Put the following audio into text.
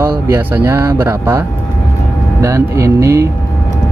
Biasanya berapa? Dan ini.